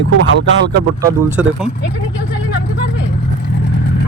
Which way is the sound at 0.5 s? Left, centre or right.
Right.